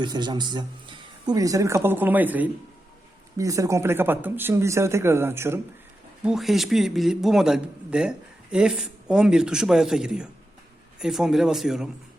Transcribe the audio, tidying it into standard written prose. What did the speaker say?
Göstereceğim size. Bu bilgisayarı bir kapalı konuma getireyim. Bilgisayarı komple kapattım. Şimdi bilgisayarı tekrardan açıyorum. Bu HP bu modelde F11 tuşu BIOS'a giriyor. F11'e basıyorum.